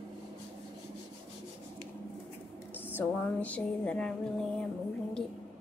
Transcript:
So let me show you that I really am moving it.